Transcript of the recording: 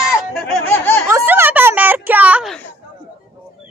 وصلوا بأمريكا.